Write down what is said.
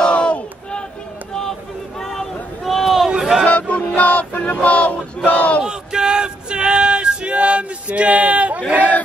زادوا لنا في الماء والضوء. زادوا لنا في الماء والضوء. كيف تعيش يا مسكين؟ كيف؟